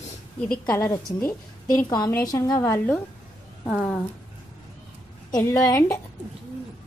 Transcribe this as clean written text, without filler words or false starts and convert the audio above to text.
ఇది కలర్ వచ్చింది. దీని కాంబినేషన్గా వాళ్ళు ఎల్లో అండ్